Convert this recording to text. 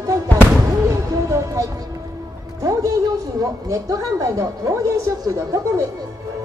会館運営共同体、陶芸用品をネット販売の陶芸ショップ .com。